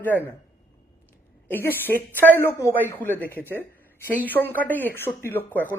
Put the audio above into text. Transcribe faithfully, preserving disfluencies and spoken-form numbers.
যায় না। এই যে স্বেচ্ছায় লোক মোবাইল খুলে দেখেছে, সেই সংখ্যাটাই একষট্টি লক্ষ এখন।